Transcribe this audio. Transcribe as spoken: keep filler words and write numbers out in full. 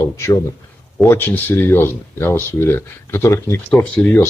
Ученых, очень серьезных, я вас уверяю, которых никто всерьез.